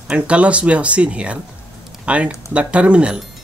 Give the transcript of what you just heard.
And colors we have seen here, and the terminal.